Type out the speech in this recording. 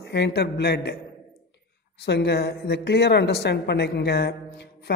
Enter blood. So இங்கே இதை கிளியராக அண்டர்ஸ்டாண்ட் பண்ணிக்கோங்க.